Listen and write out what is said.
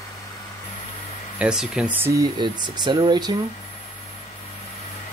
As you can see, it's accelerating.